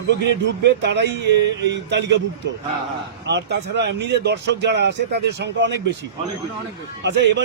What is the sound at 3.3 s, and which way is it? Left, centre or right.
Speech, right.